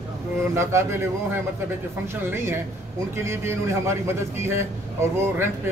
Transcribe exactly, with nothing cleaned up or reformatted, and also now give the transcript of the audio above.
तो नाकाबिल वो हैं, मतलब है कि फंक्शनल नहीं है, उनके लिए भी इन्होंने हमारी मदद की है और वो रेंट पे।